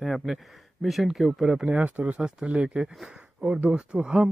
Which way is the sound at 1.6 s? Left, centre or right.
Right.